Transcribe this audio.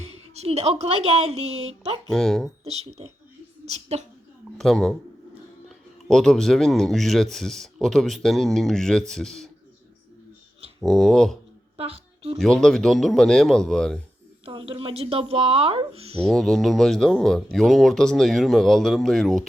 Şimdi okula geldik. Bak Ee, dur şimdi. Çıktım. Tamam. Otobüse bindin ücretsiz. Otobüsten indin ücretsiz. Oh. Bak dur. Yolda bir dondurma neye mal bari? Dondurmacı da var. Oo, dondurmacı da mı var? Yolun ortasında yürüme, kaldırımda yürü.